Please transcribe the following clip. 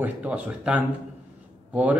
Puesto, a su stand, por